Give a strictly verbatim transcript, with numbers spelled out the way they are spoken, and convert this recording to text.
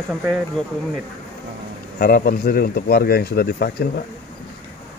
Sampai dua puluh menit. Harapan sendiri untuk warga yang sudah divaksin, Pak?